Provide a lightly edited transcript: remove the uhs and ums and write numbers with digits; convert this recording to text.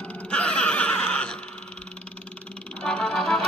(no speech)